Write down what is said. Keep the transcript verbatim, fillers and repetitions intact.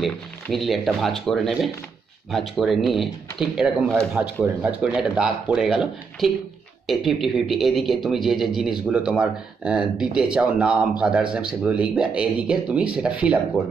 মিডিলে একটা ভাঁজ করে নেবে। ভাঁজ করে নিয়ে ঠিক এরকমভাবে ভাঁজ করে ভাঁজ করে নিয়ে একটা দাগ পড়ে গেল, ঠিক ফিফটি ফিফটি। এদিকে তুমি যে যে জিনিসগুলো তোমার দিতে চাও, নাম, ফাদার্স নেম, সেগুলো লিখবে, এদিকে তুমি সেটা ফিল আপ করবে।